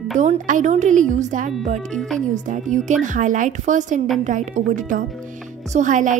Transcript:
I don't really use that, but you can use that. You can highlight first and then write over the top. So highlight.